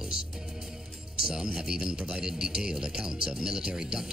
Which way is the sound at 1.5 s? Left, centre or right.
Right.